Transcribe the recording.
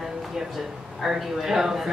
you have to argue it, and then.